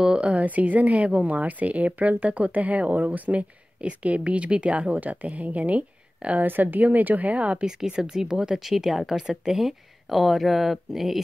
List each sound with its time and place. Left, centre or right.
0.0 s speech: right
6.4 s a woman's voice: right
7.8 s speech: centre